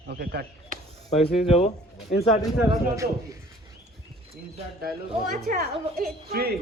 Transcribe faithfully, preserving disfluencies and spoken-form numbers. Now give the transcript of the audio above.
ওকে, কাট। পাইছি, যাবো। Insert, insert, আসো আসো। Insert dialogue. ও আচ্ছা, ও, এ- থ্রি।